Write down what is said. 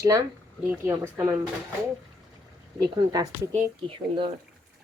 আসলাম, দেখি কি অবস্থা আমার মাছের। দেখুন কাছ থেকে কি সুন্দর।